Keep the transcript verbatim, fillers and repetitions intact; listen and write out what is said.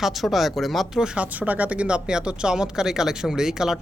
সাতশো টাকা করে, মাত্র সাতশো টাকাতে কিন্তু আপনি এত চমৎকার এই কালেকশনগুলো, এই কালার।